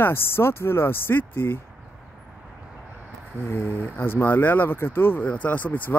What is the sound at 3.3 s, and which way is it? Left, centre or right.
Speech, left.